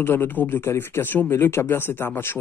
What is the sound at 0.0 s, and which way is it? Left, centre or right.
Speech, left.